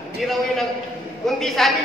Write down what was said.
Hindi raw yun ang, kundi sabi.